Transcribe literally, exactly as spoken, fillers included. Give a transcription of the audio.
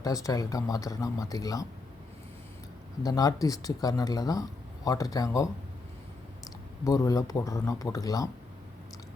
Attach டாய்லெட்டாக மாற்றுறதுனா மாற்றிக்கலாம். அந்த north east கார்னரில் தான் வாட்டர் டேங்கோ போர்வெல்லோ போடுறதுனா போட்டுக்கலாம்.